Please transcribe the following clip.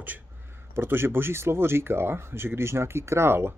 Protože Boží slovo říká, že když nějaký král